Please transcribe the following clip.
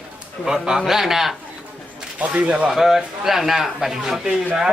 เปิดปาก ล้างหน้า เปิด ล้างหน้า บัดนี้ ตีนะ